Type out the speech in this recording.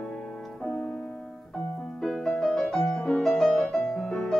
(no speech)